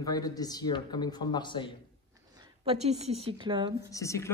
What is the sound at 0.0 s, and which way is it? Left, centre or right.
Speech, centre.